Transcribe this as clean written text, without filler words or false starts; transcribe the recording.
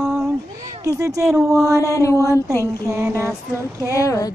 'Cause I didn't want anyone thinking I still care.